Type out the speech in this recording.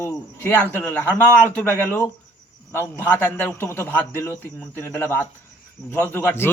সে আলু তুলে গেল, হার মা আলু তুলে গেল, ভাত আন্দার উক্ত মতো ভাত দিল, তিন বেলা ভাত জল জোগাড় ঠিক।